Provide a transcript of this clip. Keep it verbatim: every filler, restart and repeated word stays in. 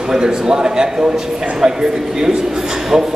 Where there's a lot of echo and she can't quite hear the cues. Hopefully.